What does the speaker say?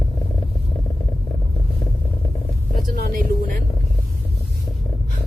เราจะนอนในรูนั้น